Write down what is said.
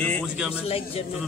पहुंच गया मैं।